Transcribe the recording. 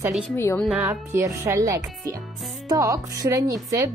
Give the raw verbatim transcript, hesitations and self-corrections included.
Zapisaliśmy ją na pierwsze lekcje. Stok w Szrenicy.